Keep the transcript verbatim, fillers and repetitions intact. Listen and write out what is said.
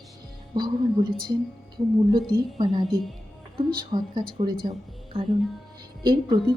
ভগবান বলেছেন, কেউ মূল্য দিক বা না দিক, তুমি সৎ কাজ করে যাও, কারণ এর প্রতি।